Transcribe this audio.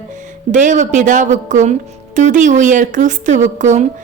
தேவபிதாவுக்கும் துதி உயர் கிறிஸ்துவுக்கும்.